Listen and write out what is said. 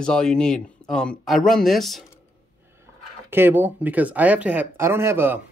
Is all you need. I run this cable because I have to have, I don't have a